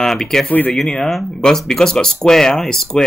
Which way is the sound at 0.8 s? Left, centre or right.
Centre.